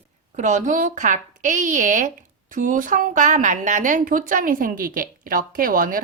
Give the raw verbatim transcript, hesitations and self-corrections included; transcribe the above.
그런 후 각 A의 두 선과 만나는 교점이 생기게 이렇게 원을